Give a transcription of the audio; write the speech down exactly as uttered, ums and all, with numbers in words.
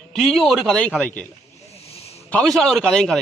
DO ஒரு கதையும் கதைக்கல, தவிசாளர் ஒரு கதையும் கதை.